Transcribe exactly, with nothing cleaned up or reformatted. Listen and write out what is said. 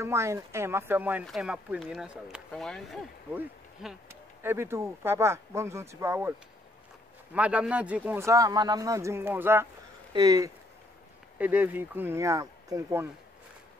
Moyenne un, m'a fait moyenne un, m'a premier dans salle. Fè moyenne un? Oui. Et puis tout, papa, bon, son petit parole. Madame nan dit comme ça, madame nan dit comme ça, et, et devi kounya pour qu'on.